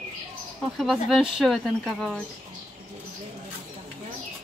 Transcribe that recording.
O, chyba zwęszyły ten kawałek.